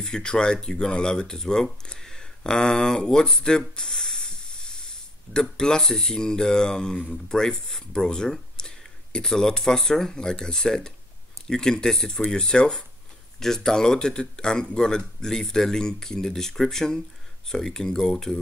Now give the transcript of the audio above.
If you try it, you're gonna love it as well. What's the pluses in the Brave browser? It's a lot faster, like I said. You can test it for yourself. Just download it. I'm gonna leave the link in the description so you can go to.